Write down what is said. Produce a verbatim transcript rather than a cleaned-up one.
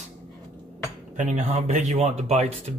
Depending on how big you want the bites to